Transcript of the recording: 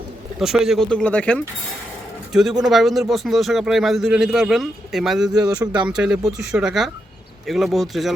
দর্শক, এই যে কতগুলো দেখেন, যদি কোনো ভাই বন্ধুর পছন্দ দর্শক আপনারা এই মাদি দুটো নিতে পারবেন। এই মাদি দুটো দর্শক দাম চাইলে 2500 টাকা। এগুলো বহুত রেজাল্ট।